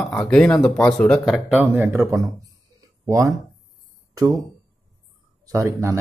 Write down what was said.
Again அந்த பாஸ்வேர்டை கரெக்டாக வந்து என்டர் பண்ணும். 1 2, சாரி நான்.